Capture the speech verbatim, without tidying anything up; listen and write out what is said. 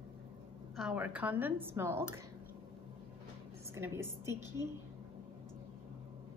Our condensed milk. This is gonna be sticky.